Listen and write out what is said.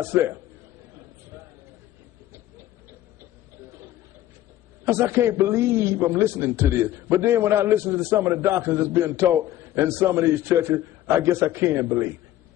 Myself. I said, I can't believe I'm listening to this. But then when I listen to some of the doctrines that's being taught in some of these churches, I guess I can believe.